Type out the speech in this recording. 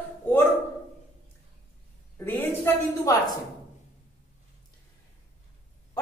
ওর রেঞ্জটা কিন্তু বাড়ছে।